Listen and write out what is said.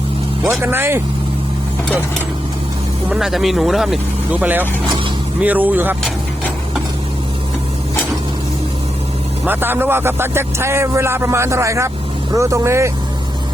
โวยกันไหน มันน่าจะมีหนูนะครับนี่ดูไปแล้ว มีรูอยู่ครับ มาตามดูว่ากัปตันแจ็คใช้เวลาประมาณเท่าไหร่ครับเรือตรงนี้